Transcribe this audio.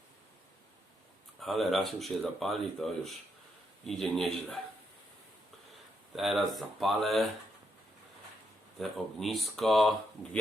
Ale raz już się zapali, to już idzie nieźle. Teraz zapalę te ognisko.